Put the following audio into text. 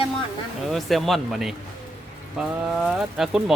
ลมอนนะ เออแซลมอนมานี่ ป๊าดอ่ะคุณหมอ